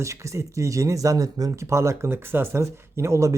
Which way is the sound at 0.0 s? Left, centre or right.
Right.